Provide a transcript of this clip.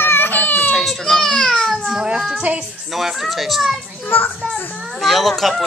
No aftertaste or nothing. No aftertaste? No aftertaste. The yellow cup.